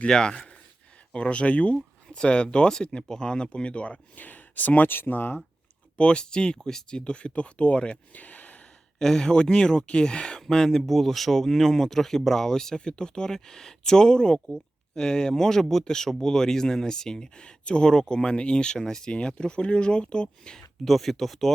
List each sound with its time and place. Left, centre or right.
0.1 s speech: centre; by 5.4 s left
6.0 s speech: centre
9.0 s speech: centre
20.8 s speech: centre